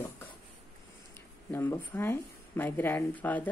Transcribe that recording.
Number 5, my grandfather.